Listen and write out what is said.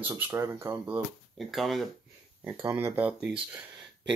Subscribe and comment below, and comment about these.